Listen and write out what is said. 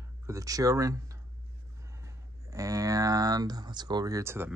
For the children. And let's go over here to the